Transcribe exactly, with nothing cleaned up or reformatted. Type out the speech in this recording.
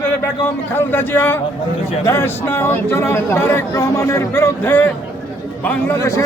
বেগম খালেদা জিয়া, দেশ নায়ক জনাব তারেক রহমানের বিরুদ্ধে বাংলাদেশের।